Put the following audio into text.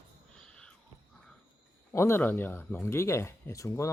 오늘은요, 농기계, 중고.